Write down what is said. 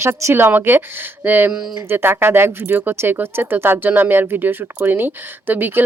হাসাচ্ছিল আমাকে যে টাকা দেখ ভিডিও করছে এই করছে, তো তার জন্য আমি আর ভিডিও শ্যুট করিনি। তো বিকেল।